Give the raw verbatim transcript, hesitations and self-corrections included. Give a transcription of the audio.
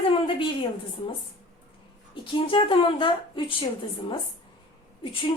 Adımında bir yıldızımız, ikinci adımında üç yıldızımız, üçüncü